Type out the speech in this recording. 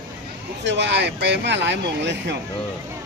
ผมเชื่อว่าอ้ายไปมาหลายหม่องแล้ว เออ